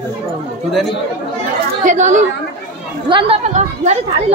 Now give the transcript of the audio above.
तू देनी। थे दो नी। बुआ दो, बुआ री थाली।